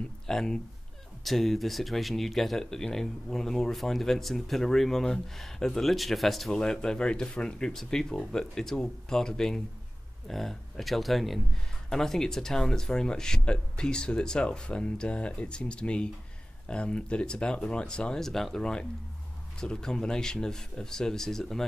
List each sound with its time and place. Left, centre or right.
0.3 s speech: centre